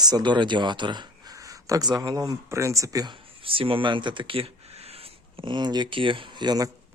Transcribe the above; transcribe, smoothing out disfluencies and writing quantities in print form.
До радіатора. Так, загалом, в принципі, всі моменти такі, які я